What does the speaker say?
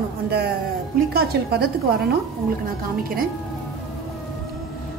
அந்த புளிக்காய்ச்சல் பதத்துக்கு வரணும். உங்களுக்கு நான் காமிக்கிறேன்.